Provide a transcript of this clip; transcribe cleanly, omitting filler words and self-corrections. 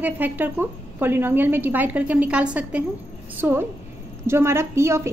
Factor को polynomial में divide करके हम निकाल सकते हैं। सो जो हमारा पी ऑफ